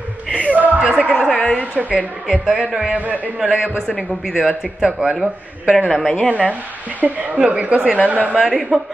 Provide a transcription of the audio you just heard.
Yo sé que les había dicho que todavía no le había puesto ningún video a TikTok o algo, pero en la mañana lo vi cocinando a Mario.